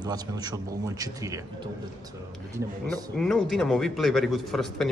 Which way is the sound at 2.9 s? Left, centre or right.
Centre.